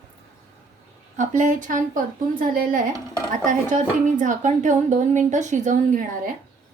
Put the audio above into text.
आपलं हे छान परतून झालेलं आहे. आता ह्याच्यावरती मी झाकण ठेवून 2 मिनटं शिजवून घेणार आहे.